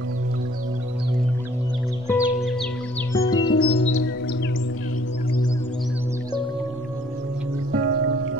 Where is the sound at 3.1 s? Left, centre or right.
Centre.